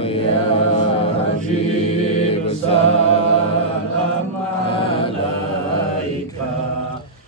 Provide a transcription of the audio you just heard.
Ya Habib salam alaika.